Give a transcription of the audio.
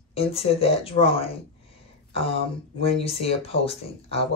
into that drawing when you see a posting. I will